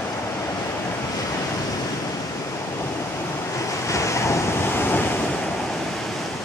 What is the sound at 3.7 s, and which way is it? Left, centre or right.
Waves, left.